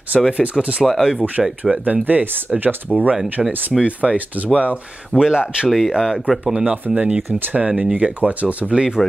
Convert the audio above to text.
So if it's got a slight oval shape to it, then this adjustable wrench, and it's smooth faced as well, will actually grip on enough, and then you can turn and you get quite a lot of leverage.